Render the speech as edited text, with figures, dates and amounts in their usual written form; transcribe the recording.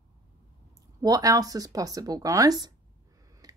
What else is possible, guys?